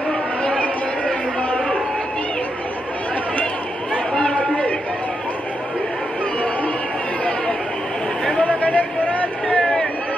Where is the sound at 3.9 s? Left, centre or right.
Left.